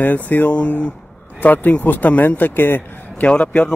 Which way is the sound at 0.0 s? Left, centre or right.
Left.